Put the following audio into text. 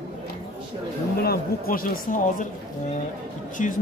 Bu bilan bu qo'shilsa hozir 200.